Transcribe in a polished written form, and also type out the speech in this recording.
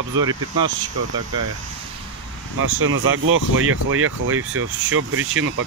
Обзоре пятнашечка вот такая. Машина заглохла, ехала, ехала и все. В чем причина, пока.